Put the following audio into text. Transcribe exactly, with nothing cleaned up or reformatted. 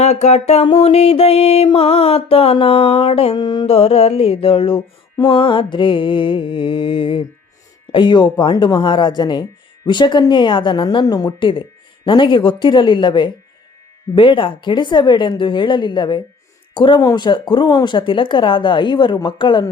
ಕಟಮುನಿದೈ ಮಾತನಾಡೆಂದೊರಲಿದಳು ಮಾದ್ರೇ. ಅಯ್ಯೋ ಪಾಂಡು ಮಹಾರಾಜನೇ, ವಿಷಕನ್ಯೆಯಾದ ನನ್ನನ್ನು ಮುಟ್ಟಿದೆ. ನನಗೆ ಗೊತ್ತಿರಲಿಲ್ಲವೇ? ಬೇಡ, ಕೆಡಿಸಬೇಡೆಂದು ಹೇಳಲಿಲ್ಲವೇ? ಕುರವಂಶ ಕುರುವಂಶ ತಿಲಕರಾದ ಐವರು ಮಕ್ಕಳನ್ನು.